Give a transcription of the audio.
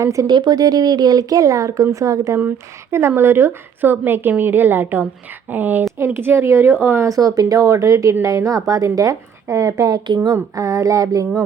ന്റെ പുതിയൊരു വീഡിയോയിലേക്ക് എല്ലാവർക്കും സ്വാഗതം. ഇത് നമ്മളൊരു soap making video അല്ല കേട്ടോ. എനിക്ക് ചെറിയൊരു സോപ്പിന്റെ ഓർഡർ കിട്ടിയിട്ടുണ്ടായിരുന്നു. അപ്പോൾ അതിന്റെ പാക്കിങ്ങും ലേബലിങ്ങും.